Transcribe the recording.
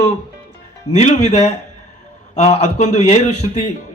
ನಿಲುವಿದೆ, ಅದಕ್ಕೊಂದು ಏರು ಶ್ರುತಿ.